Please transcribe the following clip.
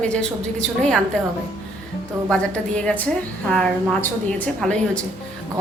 যে সবজি কিছু নেই, আনতে হবে। তো বাজারটা দিয়ে গেছে, আর মাছও দিয়েছে, ভালোই হয়েছে।